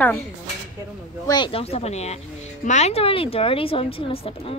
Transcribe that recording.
Wait, don't step on it yet. Mine's already dirty, so I'm just gonna step on it.